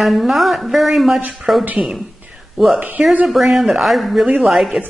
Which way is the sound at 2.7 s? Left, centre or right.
Right.